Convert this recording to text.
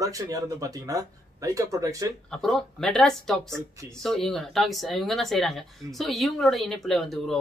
Production யாருன்னு பாத்தீங்கன்னா Lyca production, அப்புறம் மெட்ராஸ் டாக்ஸ். ஸோ இவங்க டாக்ஸ் இவங்க தான் செய்றாங்க. ஸோ இவங்களோட இணைப்புல வந்து உருவா.